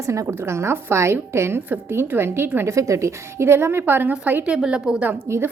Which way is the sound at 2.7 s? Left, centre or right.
Right.